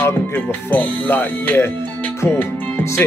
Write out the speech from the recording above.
I don't give a fuck, like, yeah, cool. Sit.